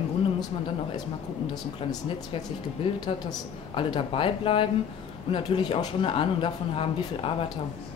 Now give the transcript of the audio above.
Im Grunde muss man dann auch erstmal gucken, dass so ein kleines Netzwerk sich gebildet hat, dass alle dabei bleiben und natürlich auch schon eine Ahnung davon haben, wie viele Arbeiter